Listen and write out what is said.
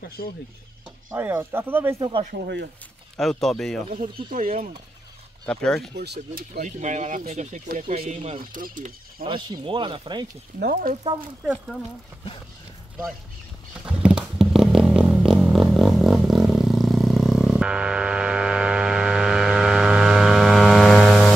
Cachorro, Rick. Aí, ó. Tá toda vez que tem um cachorro aí, ó. Aí o Toby aí, ó. É o cachorro do Tutoyama. Tá pior que... Por segundo que vai Rick, mas lá na frente eu achei que você ia cair, hein, mano. Tranquilo. Ela chimou lá na frente? Não, eu tava testando, ó. Vai.